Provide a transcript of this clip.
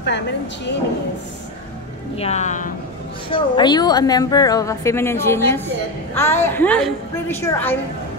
Feminine Genius. Yeah. So Are you a member of a Feminine Genius? I'm pretty sure I'm.